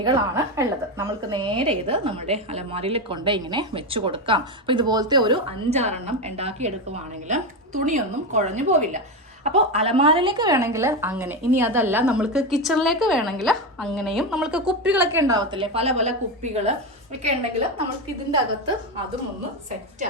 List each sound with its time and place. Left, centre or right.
0.0 s a woman's voice: centre